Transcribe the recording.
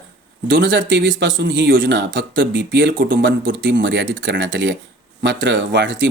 2023 पासून ही योजना फक्त BPL कुटुंबांपुरती मर्यादित करण्यात आली आहे. मात्र वाढती